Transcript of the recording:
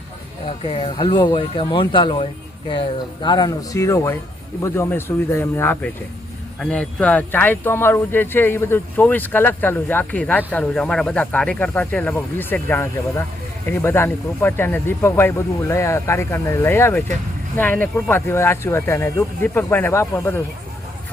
કે હલવો હોય કે મોહનથાળ હોય કે દારાનો શીરો હોય, એ બધું અમે સુવિધા એમને આપે છે. અને ચાય તો અમારું જે છે એ બધું 24 કલાક ચાલુ છે, આખી રાત ચાલુ છે. અમારા બધા કાર્યકર્તા છે, લગભગ 20એક જણા છે બધા, એની બધાની કૃપા છે. અને દીપકભાઈ બધું લઈ કાર્યકરને લઈ આવે છે ને એને કૃપાથી આશીર્વાદ અને દીપકભાઈને બાપુ બધું.